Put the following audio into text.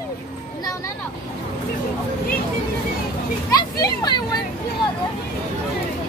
Não, não é não. É sim, mãe.